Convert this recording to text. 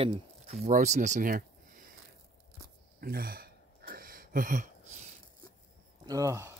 Grossness in here. Ugh.